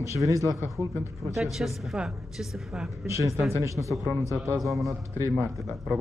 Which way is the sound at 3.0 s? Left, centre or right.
Right.